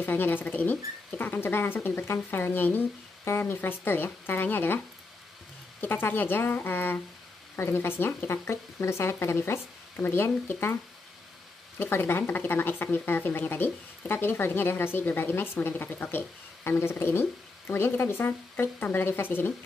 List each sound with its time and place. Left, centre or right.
0.0 s speech: left
11.8 s speech: left